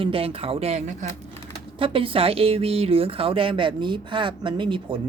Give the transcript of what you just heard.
แดงขาวแดงนะครับ ถ้าเป็นสาย AV เหลืองขาวแดงแบบนี้ภาพมันไม่มีผล